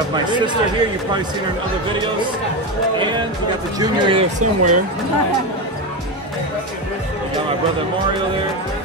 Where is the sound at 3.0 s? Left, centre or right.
Centre.